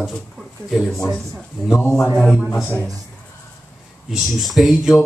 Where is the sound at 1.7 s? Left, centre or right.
Left.